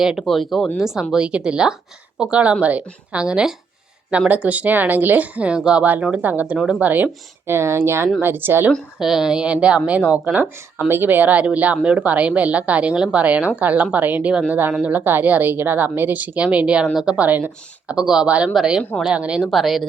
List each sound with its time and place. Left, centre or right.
0.0 s a woman's voice: centre; by 7.1 s right
7.4 s speech: right
9.0 s speech: centre
10.3 s a woman's voice: right
14.8 s a woman's voice: right; by 17.2 s centre
17.2 s a woman's voice: right
17.9 s a woman's voice: centre
19.5 s speech: centre